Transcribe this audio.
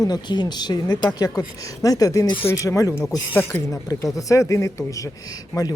Інший, не так, як от, знаєте, один і той же малюнок, ось такий, наприклад. Оце один і той же малюнок.